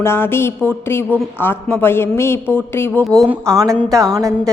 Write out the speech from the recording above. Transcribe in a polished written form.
குணாதி போற்றி ஓம் ஆத்மபயமே போற்றி ஓம் ஆனந்த ஆனந்த.